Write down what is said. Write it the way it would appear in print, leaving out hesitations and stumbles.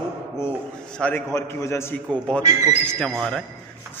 वो सारे घर की वजह से को बहुत इको सिस्टम आ रहा है।